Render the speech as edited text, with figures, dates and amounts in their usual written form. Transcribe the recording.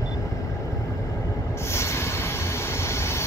(no speech)